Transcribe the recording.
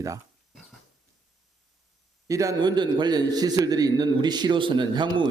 이러한 원전 관련 시설들이 있는 우리 시로서는 향후